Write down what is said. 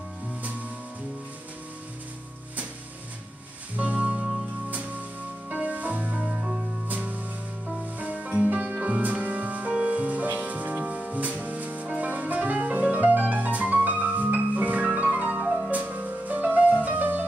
(no speech)